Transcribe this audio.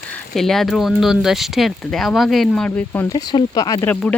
ಎಲ್ಲಿಯಾದರೂ ಒಂದೊಂದು ಅಷ್ಟೇ ಇರ್ತದೆ. ಆವಾಗ ಏನು ಮಾಡಬೇಕು ಅಂದರೆ ಸ್ವಲ್ಪ ಅದರ ಬುಡ.